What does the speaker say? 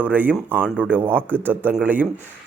ஆண்டவருடைய வாக்கு தத்தங்களையும்.